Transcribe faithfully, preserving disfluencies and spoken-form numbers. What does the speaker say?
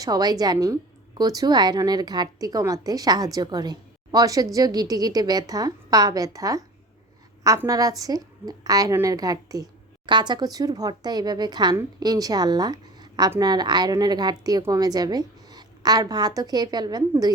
সবাই জানি কচু আয়রনের ঘাটতি কমাতে সাহায্য করে। অসহ্য গিটে গিটে ব্যথা, পা ব্যথা, আপনার আছে আয়রনের ঘাটতি, কাঁচা কচুর ভর্তা এভাবে খান, ইনশাআল্লাহ আপনার আয়রনের ঘাটতিও কমে যাবে। আর ভাতও খেয়ে ফেলবেন দুই।